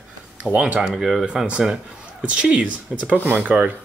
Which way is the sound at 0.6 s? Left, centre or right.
Centre.